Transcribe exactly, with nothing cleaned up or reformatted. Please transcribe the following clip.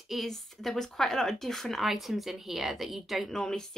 Is there was quite a lot of different items in here that you don't normally see.